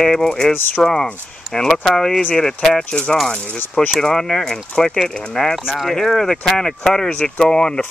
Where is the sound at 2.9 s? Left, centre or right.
Left.